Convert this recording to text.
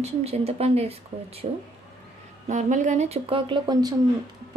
కొంచెం చింతపండు వేసుకోవచ్చు. నార్మల్గానే చుక్కాకులో కొంచెం.